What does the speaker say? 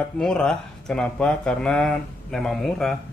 Murah, kenapa? Karena memang murah.